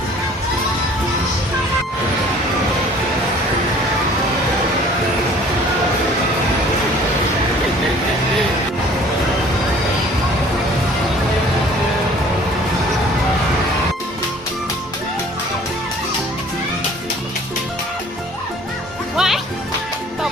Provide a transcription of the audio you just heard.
ว้าย